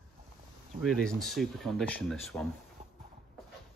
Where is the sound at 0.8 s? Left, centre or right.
Centre.